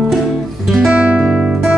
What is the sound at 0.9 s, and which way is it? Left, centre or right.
Guitar, right.